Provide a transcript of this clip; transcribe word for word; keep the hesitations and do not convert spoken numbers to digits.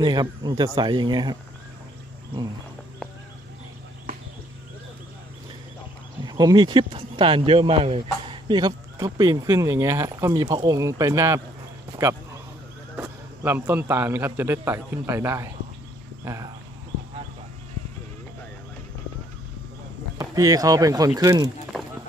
นี่ครับมันจะใสอย่างเงี้ยครับ ผมมีคลิปต้นตาลเยอะมากเลยนี่ครับเขาปีนขึ้นอย่างเงี้ยฮะก็มีพระองค์ไปนาบ กับ ลำต้นตาลครับจะได้ไต่ขึ้นไปได้ อ่า พี่เขาเป็นคนขึ้น